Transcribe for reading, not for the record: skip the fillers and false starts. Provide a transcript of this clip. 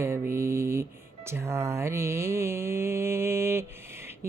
ചാരേ.